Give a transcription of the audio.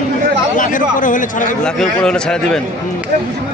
লাখের উপরে হলে ছাড়া। লাখের উপরে হলে ছাড়ে দিবেন।